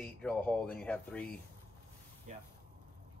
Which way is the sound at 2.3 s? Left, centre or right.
Right.